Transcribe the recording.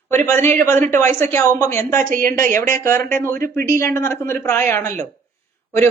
ഒരു 17-18 വയസ്സൊക്കെ ആവുമ്പം എന്താ ചെയ്യേണ്ടത്, എവിടെയാ കയറേണ്ടതെന്ന് ഒരു പിടിയില്ലാണ്ട് നടക്കുന്ന ഒരു പ്രായമാണല്ലോ. ഒരു